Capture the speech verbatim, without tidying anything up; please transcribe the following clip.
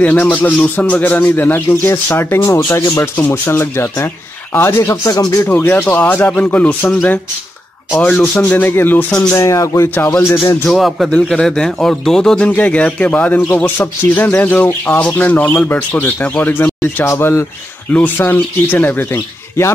देना, मतलब लूसन वगैरह नहीं देना, क्योंकि स्टार्टिंग में होता है कि बर्ड्स को मोशन लग जाते हैं। आज एक हफ्ता कंप्लीट हो गया तो आज आप इनको लूसन दें, और लूसन देने के लूसन दें या कोई चावल दे दें, जो आपका दिल करे दें। और दो दो दिन के गैप के बाद इनको वो सब चीज़ें दें जो आप अपने नॉर्मल बर्ड्स को देते हैं, फॉर एग्जांपल चावल, लूसन, each and everything. यहाँ।